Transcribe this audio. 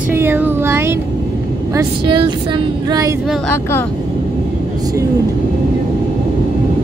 Yellow line, but still sunrise will occur soon.